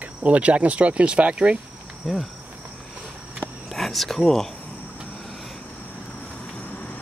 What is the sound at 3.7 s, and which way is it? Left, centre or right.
Speech, centre.